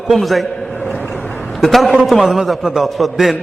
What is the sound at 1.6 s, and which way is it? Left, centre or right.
A man's voice, centre.